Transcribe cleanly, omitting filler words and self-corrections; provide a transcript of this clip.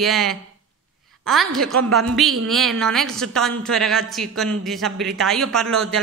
Anche con bambini, non è soltanto i ragazzi con disabilità. Io parlo.